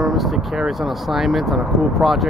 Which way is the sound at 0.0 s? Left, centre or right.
Centre.